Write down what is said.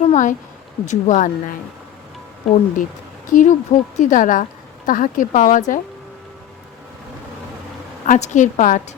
সময় যুবার ন্যায়। পণ্ডিত, কিরূপ ভক্তি দ্বারা তাহাকে পাওয়া যায়? আজকের পাঠ।